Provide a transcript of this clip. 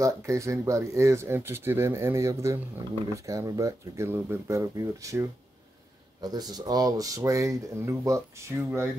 In case anybody is interested in any of them, I'll move this camera back to get a little bit better view of the shoe. Now this is all a suede and nubuck shoe right